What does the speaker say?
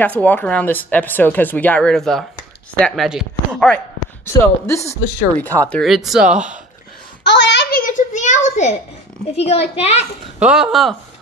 Have to walk around this episode because we got rid of the snap magic. All right, so this is the Shuricopter. It's Oh, and I figured something out with it. If you go like that.